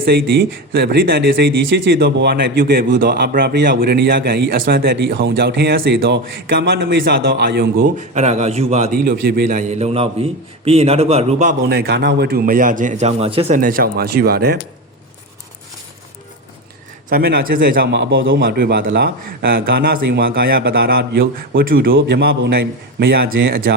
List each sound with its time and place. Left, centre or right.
0.0 s speech: right
13.6 s speech: right
17.1 s speech: right
18.3 s a man's voice: right